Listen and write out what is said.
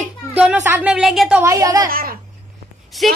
दोनों साथ में लेंगे तो भाई अगर।